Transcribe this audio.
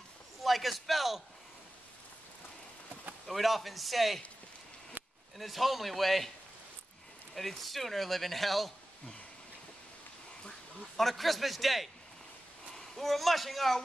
like a spell. Though he'd often say, in his homely way, that he'd sooner live in hell. On a Christmas day, we were mushing our